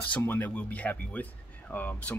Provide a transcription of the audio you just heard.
Someone that we'll be happy with.